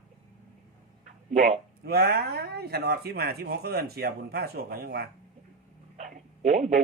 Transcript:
บ่ ว้ายคันออก15 16เขาเอิ้นเสียบุญพาโชคกันยังวะ โอ้ยบ่